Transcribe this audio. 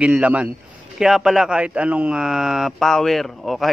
Laman. Kaya pala kahit anong power o kahit